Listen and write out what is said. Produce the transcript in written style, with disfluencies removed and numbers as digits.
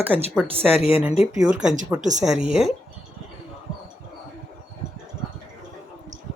కంచిపట్టు శారీయేనండి, pure కంచిపట్టు శారీయే.